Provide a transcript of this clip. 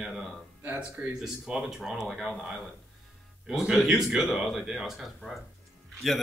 At That's crazy. This club in Toronto, like out on the island. It was good. He was good though. I was like, damn, I was kind of surprised. Yeah.